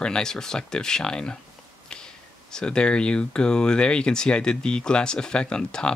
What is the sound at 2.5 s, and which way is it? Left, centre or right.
Speech, centre.